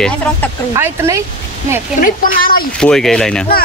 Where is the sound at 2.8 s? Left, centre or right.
Centre.